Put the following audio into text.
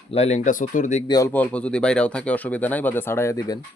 লাইলিংটা চতুর্দিক দিয়ে অল্প অল্প যদি বাইরেও থাকে অসুবিধা নাই, বাদে ছাড়াইয়া দিবেন।